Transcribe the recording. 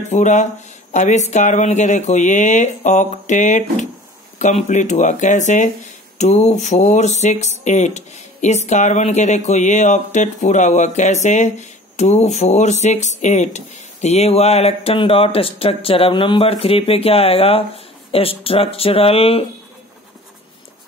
पूरा। अब इस कार्बन के देखो ये ऑक्टेट कंप्लीट हुआ, कैसे? 2 4 6 8। इस कार्बन के देखो ये ऑक्टेट पूरा हुआ, कैसे? 2 4 6 8। तो ये हुआ electron dot structure. अब नंबर 3 पे क्या आएगा? स्ट्रक्चरल।